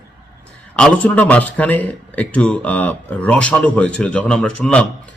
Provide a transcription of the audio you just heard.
আলোচনাটা মাঝখানে একটু রসালো হয়েছিল যখন আমরা শুনলাম।